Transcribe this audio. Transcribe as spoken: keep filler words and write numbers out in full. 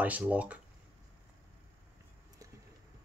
Place and lock.